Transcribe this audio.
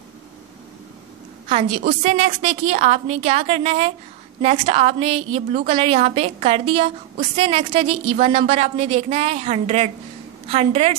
हाँ जी, उससे नेक्स्ट देखिए आपने क्या करना है। नेक्स्ट आपने ये ब्लू कलर यहाँ पे कर दिया। उससे नेक्स्ट है जी इवन नंबर आपने देखना है 100। 100।